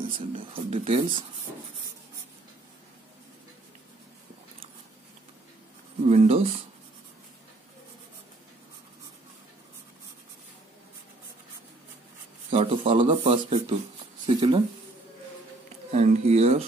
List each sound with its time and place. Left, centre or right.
0.1 s speech: right
6.0 s speech: right
12.4 s speech: right
15.9 s speech: right